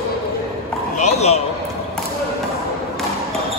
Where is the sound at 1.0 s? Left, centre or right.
Left.